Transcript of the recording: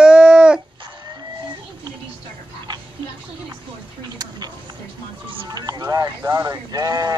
Disney Infinity Starter Pack. You actually can explore three different worlds. There's Monsters University. He lagged out again.